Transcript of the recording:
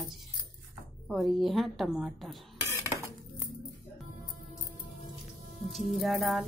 और ये है टमाटर। जीरा डाल।